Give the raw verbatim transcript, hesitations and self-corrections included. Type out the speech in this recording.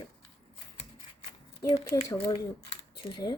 이렇게 접어주세요.